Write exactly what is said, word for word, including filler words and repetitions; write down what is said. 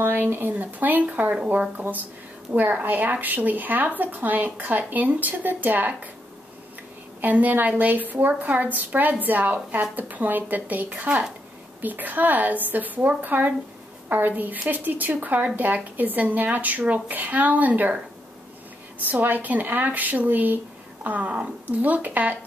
In the playing card oracles where I actually have the client cut into the deck and then I lay four card spreads out at the point that they cut, because the four card or the fifty-two card deck is a natural calendar. So I can actually um, look at